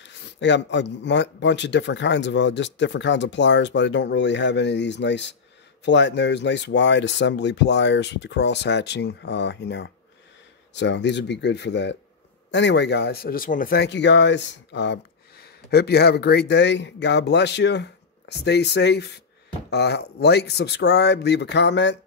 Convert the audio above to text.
I got a bunch of different kinds of just different kinds of pliers, but I don't really have any of these nice flat nose, nice wide assembly pliers with the cross hatching, you know. So these would be good for that. Anyway, guys, I just want to thank you guys. Hope you have a great day. God bless you. Stay safe. Like, subscribe, leave a comment.